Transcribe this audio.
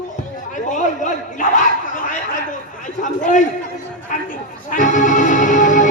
ओय, ओय, ओय, शांती, शांती, शांती।